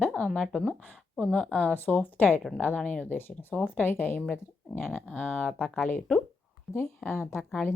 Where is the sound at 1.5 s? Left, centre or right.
Left.